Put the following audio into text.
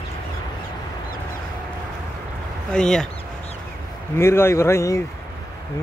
यहाँ मृग भएर यहीँ।